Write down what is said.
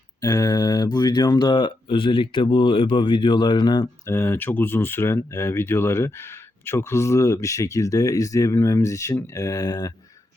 Bu videomda özellikle bu EBA videolarını, çok uzun süren videoları çok hızlı bir şekilde izleyebilmemiz için.